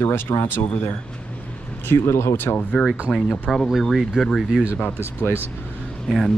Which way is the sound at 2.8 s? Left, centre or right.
Centre.